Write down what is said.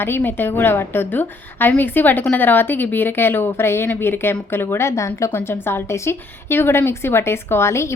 మరీ మెత్తగా కూడా పట్టొద్దు. అవి మిక్సీ పట్టుకున్న తర్వాత ఈ బీరకాయలు ఫ్రై అయిన బీరకాయ ముక్కలు కూడా దాంట్లో కొంచెం సాల్ట్ వేసి ఇవి కూడా మిక్సీ పట్టేసుకోవాలి.